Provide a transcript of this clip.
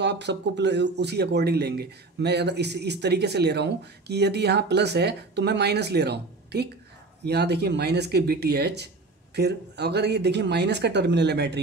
आप सबको उसी अकॉर्डिंग लेंगे। मैं इस तरीके से ले रहा हूँ कि यदि यहाँ प्लस है तो मैं माइनस ले रहा हूँ, ठीक। यहाँ देखिए माइनस के BTH, फिर अगर ये देखिए माइनस का टर्मिनल है बैटरी।